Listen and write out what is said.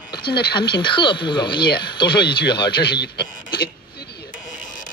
新的产品特不容易。多说一句哈，这是一。